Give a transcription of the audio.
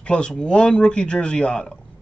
Plus one rookie jersey auto.